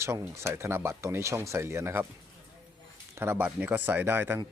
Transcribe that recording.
ช่องใส่ธนบัตรตรงนี้ช่องใส่เหรียญนะครับ ธนบัตรนี้ก็ใส่ได้ตั้ง